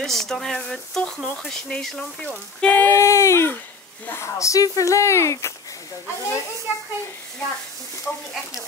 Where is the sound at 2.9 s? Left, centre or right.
Left.